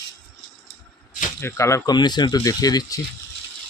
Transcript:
এর colour combination একটু দেখিয়ে দিচ্ছি।